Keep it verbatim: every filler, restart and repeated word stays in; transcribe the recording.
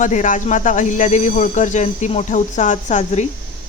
मध्ये राजमाता अहिल्यादेवी होळकर जयंती मोठ्या उत्साहात साजरी.